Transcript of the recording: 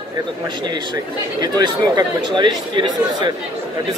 Этот мощнейший. И то есть, ну, как бы человеческие ресурсы без